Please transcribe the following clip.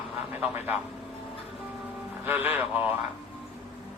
ฮะไม่ต้องไปดำเรื่อยๆพอฮะ